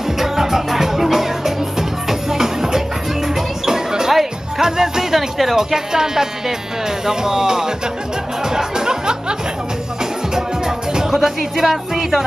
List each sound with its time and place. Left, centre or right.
0.2 s music: centre
5.1 s music: centre
5.6 s speech: centre
8.5 s music: right
11.1 s speech: centre